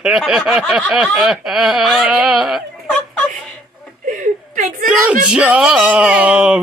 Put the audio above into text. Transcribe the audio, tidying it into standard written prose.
Picks it up Good job.